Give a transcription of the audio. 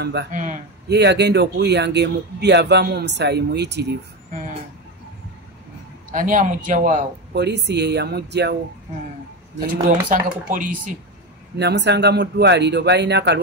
Ye yagenda okuwulira ng'emukubye avaamu omusaayi muyitirivu. Ani amuggyawo awo? Poliisi ye yamuggyawo. Kati gwe omusanga ku poliisi? Namusanga mu ddwaliro, balina.